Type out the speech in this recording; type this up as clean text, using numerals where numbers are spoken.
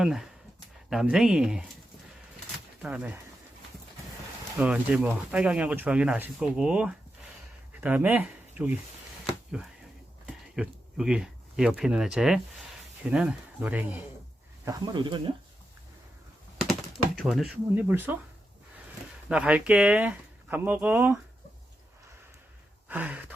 남생이. 그 다음에 이제 뭐 빨강이하고 주황이는 아실 거고, 그 다음에 저기 여기 얘 옆에 있는 애, 걔는 노랭이. 야, 한 마리 어디 갔냐? 저 안에 숨었네 벌써? 나 갈게. 밥 먹어. 아휴.